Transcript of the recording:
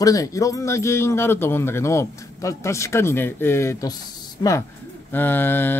これね、いろんな原因があると思うんだけども、確かにね、まあ、